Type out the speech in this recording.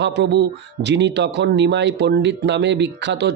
মহাপ্রভু, যিনি তখন নিমাই পণ্ডিত নামে বিখ্যাত।